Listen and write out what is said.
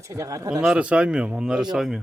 Açacak arkadaşlar. Onları saymıyorum, onları Yok. saymıyorum.